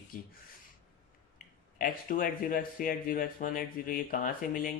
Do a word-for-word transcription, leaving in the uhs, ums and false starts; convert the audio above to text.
की। X two at zero, x three at zero, x one at zero, ये कहाँ से मिलेंगे?